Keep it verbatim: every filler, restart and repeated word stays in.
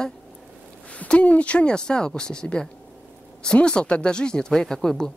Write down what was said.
Ты ничего не оставил после себя. Смысл тогда жизни твоей какой был?